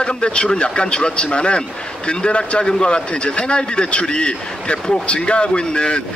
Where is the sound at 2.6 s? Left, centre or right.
Left.